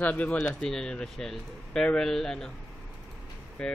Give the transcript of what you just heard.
Sabi mo last day na ni Rochelle. Farewell, ano?